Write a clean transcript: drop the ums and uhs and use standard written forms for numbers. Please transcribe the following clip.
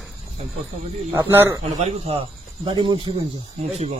আমি প্রশ্ন করি। আপনার বাড়ি কোথা? বাড়ি মুন্সিগঞ্জ। মুন্সিগঞ্জ।